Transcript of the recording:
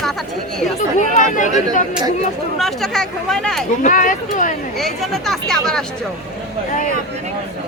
মাথা ঠিকই আছে। কিন্তু ঘুম হয় নাই, কিন্তু আপনি ঘুম নষ্ট ঘুম নষ্ট খায় ঘুমায় নাই? না, একটু হয় নাই। এই জন্য তো আজকে আবার আসছো।